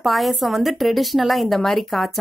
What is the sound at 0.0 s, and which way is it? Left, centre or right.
Speech, centre.